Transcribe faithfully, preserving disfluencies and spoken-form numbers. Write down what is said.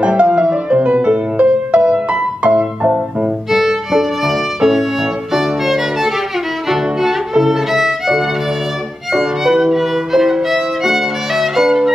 (no speech)